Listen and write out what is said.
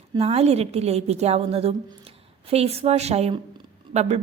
നാലിരട്ടി ലയിപ്പിക്കാവുന്നതും face വാഷായും bubble.